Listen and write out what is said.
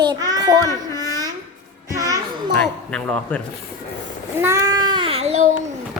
7 คน ทั้งหมด ไปนั่งรอเพื่อนครับ หน้าลง